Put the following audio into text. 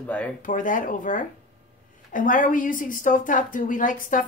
Butter. Pour that over. And why are we using stovetop? Do we like stuff